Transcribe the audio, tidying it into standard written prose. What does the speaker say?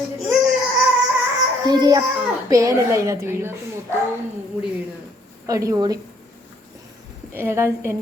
ആ പേനല്ല അതിനകത്ത് വീഴും. അതിനകത്ത് മൊത്തവും മുടി വീണാണ്. അടിപൊളി. എടാ.